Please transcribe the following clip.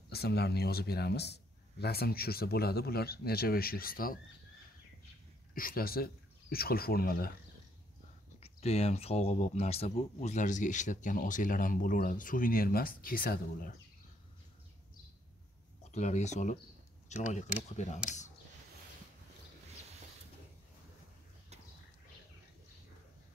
Ismlarini yozib beramiz. Rasm tushirsa bo'ladi. Bular нержавеющий сталь. Uchtasi 3 xil formada. Juda ham sovg'abop narsa bu. O'zlaringizga ishlatgan olsanglar ham bo'laveradi. Suvenir emas, kesadi ular. Qutilarga solib chiroyli qilib qilib beramiz.